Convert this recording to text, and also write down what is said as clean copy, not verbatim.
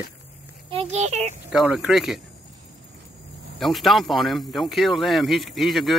It's called a cricket. Don't stomp on him. Don't kill them. He's a good.